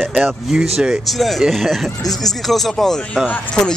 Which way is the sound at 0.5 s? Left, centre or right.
Centre.